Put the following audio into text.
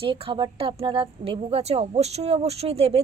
যে খাবারটা আপনারা লেবু গাছে অবশ্যই অবশ্যই দেবেন।